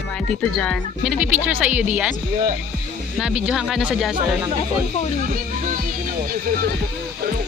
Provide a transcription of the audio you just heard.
Tito John. May nagpipicture sa iyo diyan? Nabidyohan ka na sa Jasper.